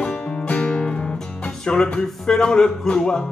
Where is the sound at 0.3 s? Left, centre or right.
Left.